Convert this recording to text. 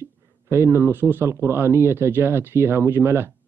فإن النصوص القرآنية جاءت فيها مجملة.